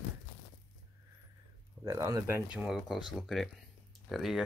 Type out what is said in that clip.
We'll get that on the bench and we'll have a closer look at it. Get the